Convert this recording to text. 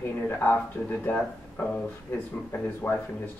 Painted after the death of his wife and his